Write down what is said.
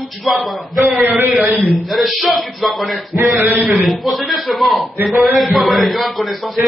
Tu dois apprendre. Il y a des choses que tu dois connaître. Pour posséder ce monde, il faut avoir des grandes connaissances.